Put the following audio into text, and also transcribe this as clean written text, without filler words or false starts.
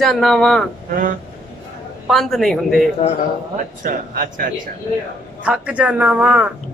جانا واں، ہاں۔ پندھ نہیں ہوندے۔ اچھا، اچھا، اچھا۔ تھک جانا واں۔